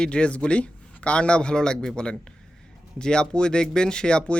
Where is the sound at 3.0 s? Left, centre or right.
Left.